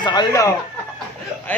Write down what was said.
Sa kanila.